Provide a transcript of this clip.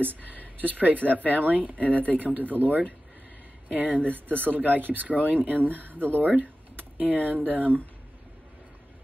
Just pray for that family and that they come to the Lord. And this little guy keeps growing in the Lord. And